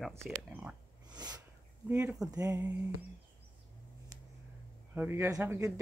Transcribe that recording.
Don't see it anymore. Beautiful day. Hope you guys have a good day.